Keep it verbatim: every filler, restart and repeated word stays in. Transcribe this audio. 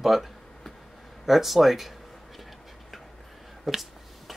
But that's like, that's